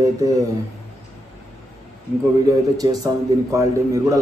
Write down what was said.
అయితే ఇంకో వీడియో అయితే చేస్తాను. దీని క్వాలిటీ మీరు కూడా.